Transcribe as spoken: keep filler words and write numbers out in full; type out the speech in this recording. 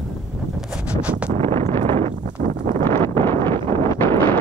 (no speech)